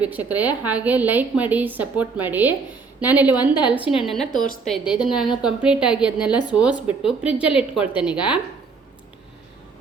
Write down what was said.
ವೀಕ್ಷಕರೇ. ಹಾಗೆ ಲೈಕ್ ಮಾಡಿ, ಸಪೋರ್ಟ್ ಮಾಡಿ. ನಾನಿಲ್ಲಿ ಒಂದು ಹಲಸಿನ ಹಣ್ಣನ್ನು ತೋರಿಸ್ತಾ ಇದ್ದೆ. ಇದನ್ನು ನಾನು ಕಂಪ್ಲೀಟಾಗಿ ಅದನ್ನೆಲ್ಲ ಸೋಸ್ಬಿಟ್ಟು ಫ್ರಿಜ್ಜಲ್ಲಿ ಇಟ್ಕೊಳ್ತೇನೆ ಈಗ.